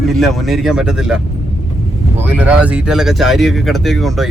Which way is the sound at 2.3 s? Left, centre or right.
Centre.